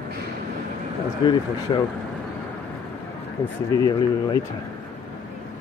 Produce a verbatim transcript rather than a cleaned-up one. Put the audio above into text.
That's a beautiful show. You can see video a little later.